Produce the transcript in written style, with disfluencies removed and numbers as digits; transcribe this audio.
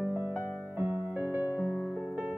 (no speech)